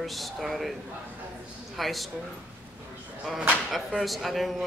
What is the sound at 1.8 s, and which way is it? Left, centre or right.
Speech, centre.